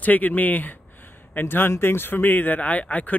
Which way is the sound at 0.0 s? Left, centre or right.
Left.